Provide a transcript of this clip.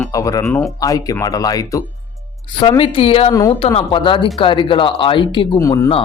ಅವರನ್ನು ಆಯ್ಕೆ ಮಾಡಲಾಯಿತು. ಸಮಿತಿಯ ನೂತನ ಪದಾಧಿಕಾರಿಗಳ ಆಯ್ಕೆಗೂ ಮುನ್ನ.